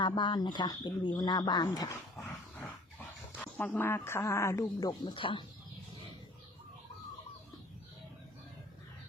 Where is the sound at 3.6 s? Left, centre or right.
Left.